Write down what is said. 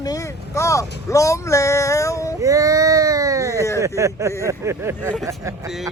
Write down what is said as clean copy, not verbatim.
นี้ก็ล้มเหลว เย้ เยี่ยจริงๆเยี่ยจริงๆ